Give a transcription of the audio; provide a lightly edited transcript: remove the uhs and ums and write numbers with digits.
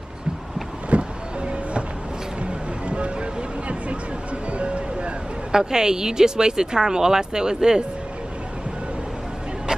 We're leaving at 6:15. Okay, you just wasted time. All I said was this.